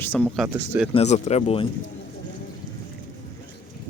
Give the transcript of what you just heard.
Самокати стоять не затребувані.